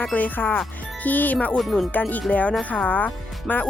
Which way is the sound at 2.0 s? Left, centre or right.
Left.